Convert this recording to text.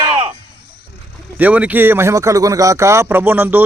దేవునికి మహిమ కలుగును గాక. ప్రభునందు.